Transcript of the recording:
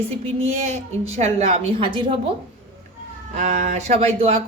Recipe নিয়ে ইনশাল্লাহ আমি হাজির হব। সবাই দোয়া।